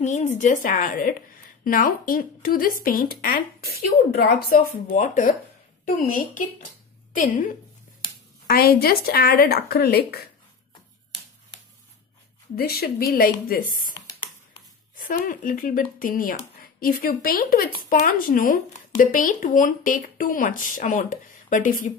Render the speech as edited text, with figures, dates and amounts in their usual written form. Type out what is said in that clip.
Means just add it. Now into this paint, add few drops of water to make it thin. I just added acrylic. This should be like this. Some little bit thinner. If you paint with sponge, no, the paint won't take too much amount. But if you